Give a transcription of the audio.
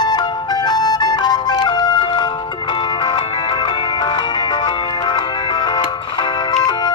(no speech)